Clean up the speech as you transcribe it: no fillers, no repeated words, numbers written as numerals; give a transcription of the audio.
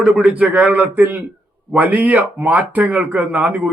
പിടിച്ച് കേരളത്തിൽ വലിയ മാറ്റങ്ങൾക്ക് നാന്ദി.